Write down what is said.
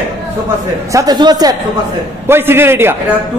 Sofa set. সাথে sofa set. Sofa set. কয় সিটের এটা? এটা।